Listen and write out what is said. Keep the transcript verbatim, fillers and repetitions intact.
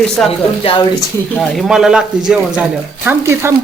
साखर. तुमच्या आवडीची. हा, हे मला लागते जेवण झाल्यावर. थांब की थांब.